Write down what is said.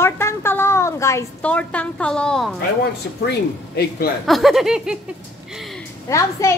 Tortang talong, guys. Tortang talong. I want supreme eggplant. Love say.